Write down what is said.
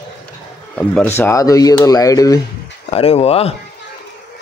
अब बरसात हुई है तो लाइट भी, अरे वाह।